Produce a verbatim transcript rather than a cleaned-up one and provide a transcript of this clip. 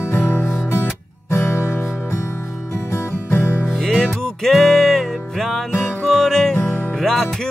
এ বুকে প্রাণ করে রাখ।